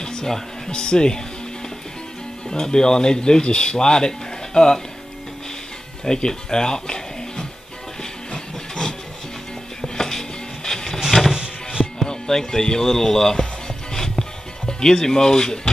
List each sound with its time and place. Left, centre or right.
0.0 s speech: centre
2.5 s speech: centre
6.0 s speech: centre
8.0 s train: centre
9.8 s music: centre
11.3 s music: centre
11.8 s music: centre
14.7 s speech: centre